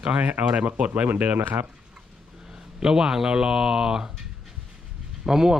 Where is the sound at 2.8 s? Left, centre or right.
Centre.